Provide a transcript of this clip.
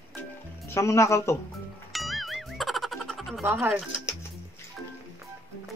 Saan mo nakaw to? Sa bahay.